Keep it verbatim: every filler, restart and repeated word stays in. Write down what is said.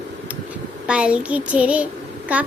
পালকি ছেড়ে।